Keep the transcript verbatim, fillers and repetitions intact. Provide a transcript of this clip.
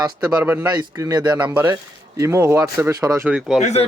আসতে পারবেন না, স্ক্রিনে দেওয়া নাম্বারে ইমো হোয়াটসঅ্যাপে সরাসরি কল। এই যে।